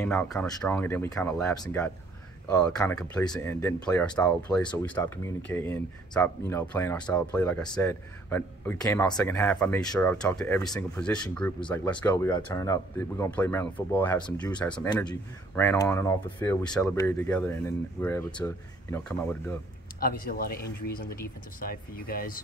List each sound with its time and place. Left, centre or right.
0.0 s speech: centre
20.0 s speech: left